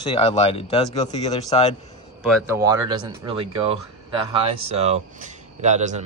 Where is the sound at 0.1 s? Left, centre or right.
Left.